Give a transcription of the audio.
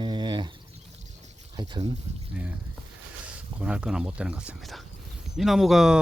하여튼 권할 거나 못 되는 것 같습니다. 이 나무가.